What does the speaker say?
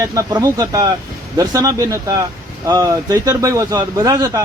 પંચાયતના પ્રમુખ હતા, દર્શનાબેન હતા, ચૈતરભાઈ વસાવા, બધા જ હતા.